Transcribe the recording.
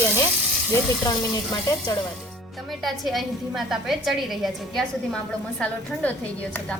અને 2થી 3 મિનિટ માટે ચડવા દે. ટમેટા છે અહીં ધીમા તાપે ચડી રહ્યા છે, ત્યાં સુધીમાં આપણો મસાલો ઠંડો થઈ ગયો છે. તો.